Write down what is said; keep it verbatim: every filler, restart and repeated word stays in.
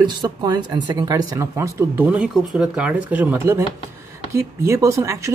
Princess of Coins and second card is Ten of Wands. तो दोनों ही खूबसूरत card है। इसका जो मतलब है कि ये पर्सन एक्चुअली।